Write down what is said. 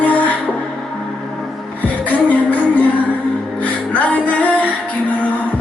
그냥 그냥 나의 느낌으로.